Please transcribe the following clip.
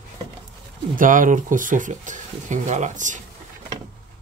Daruri cu suflet din Galați.